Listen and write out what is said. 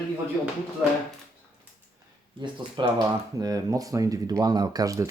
Jeżeli chodzi o butle, jest to sprawa mocno indywidualna. Każdy